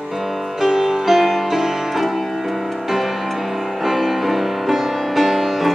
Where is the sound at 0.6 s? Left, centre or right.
Centre.